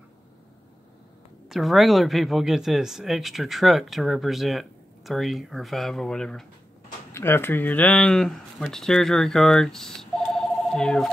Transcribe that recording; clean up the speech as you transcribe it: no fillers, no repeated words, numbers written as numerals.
The regular people get this extra truck to represent 3 or 5 or whatever. After you're done with the territory cards, you of